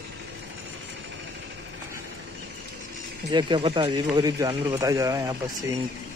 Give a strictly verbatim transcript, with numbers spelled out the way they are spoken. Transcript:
ये क्या पता अजीब गरीब जानवर बताए जा रहे हैं यहाँ पर सींग।